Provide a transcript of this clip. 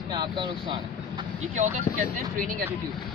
में आपका नुकसान है। ये क्या होता है, इसे कहते हैं ट्रेनिंग एटीट्यूड।